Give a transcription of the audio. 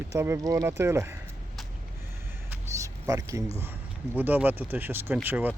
I to by było na tyle z parkingu. Budowa tutaj się skończyła.